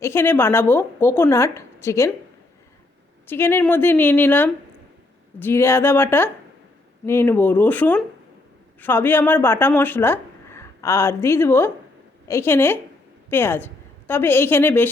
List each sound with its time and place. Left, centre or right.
0.0 s a woman's voice: centre
3.2 s a woman's voice: centre